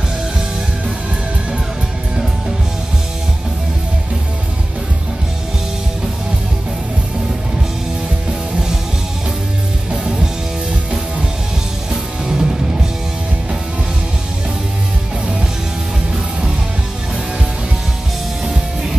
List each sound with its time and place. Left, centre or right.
9.8 s music: right
11.9 s music: centre
18.4 s music: centre